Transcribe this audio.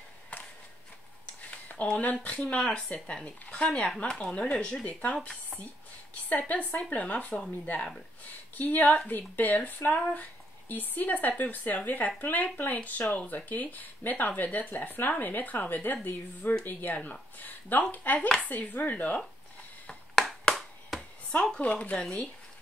On a une primeur cette année. Premièrement, on a le jeu d'étampes ici, qui s'appelle simplement Formidable, qui a des belles fleurs. Ici, là, ça peut vous servir à plein, plein de choses, OK? Mettre en vedette la fleur, mais mettre en vedette des vœux également. Donc, avec ces vœux-là, sont coordonnés.